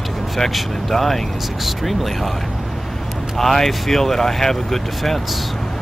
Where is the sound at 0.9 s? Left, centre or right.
Centre.